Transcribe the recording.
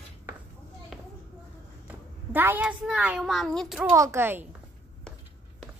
Да я знаю, мам, не трогай.